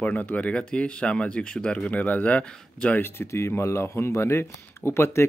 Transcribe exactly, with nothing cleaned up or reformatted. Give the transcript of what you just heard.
परिणत गरेका थिए। सामाजिक सुधार गर्ने राजा जयस्थिति मल्ल हुन् भने उपत्यका।